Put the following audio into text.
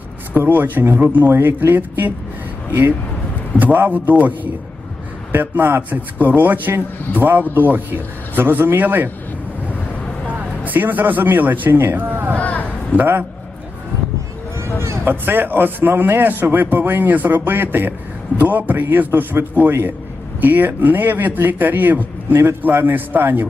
Скорочень грудної клітки і два вдохи. 15 скорочень, два вдохи. Зрозуміли? Всім зрозуміло чи ні? Да? Оце основне, що ви повинні зробити до приїзду швидкої. І не від лікарів невідкладних станів.